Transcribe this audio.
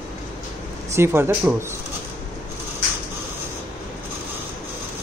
C for the close.